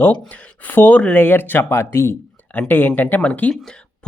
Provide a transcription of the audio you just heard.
4 layer chapati అంటే ఏంటంటే మనకి